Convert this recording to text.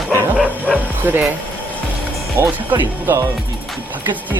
그래. 색깔이 예쁘다. 여기 밖에서.